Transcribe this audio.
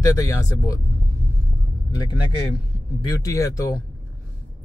थे यहाँ से बहुत, लेकिन है कि ब्यूटी है तो।